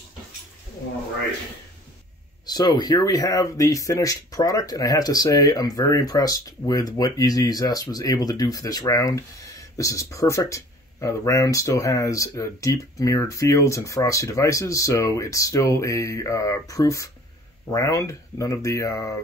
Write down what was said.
All right. So here we have the finished product, and I have to say I'm very impressed with what EasyZest was able to do for this round. This is perfect. The round still has deep mirrored fields and frosty devices, so it's still a proof round. None of the